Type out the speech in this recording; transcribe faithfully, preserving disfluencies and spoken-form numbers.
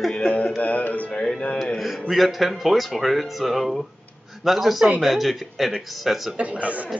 Rita. That was very nice. We got ten points for it, so... Not just some I'll take it. magic, an excessive amount.